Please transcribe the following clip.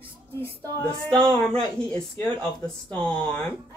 The storm. The storm, right. He is scared of the storm.